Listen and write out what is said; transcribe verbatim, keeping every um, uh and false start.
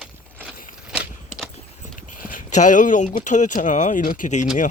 자, 여기도 옹구 터널처럼 이렇게 돼 있네요.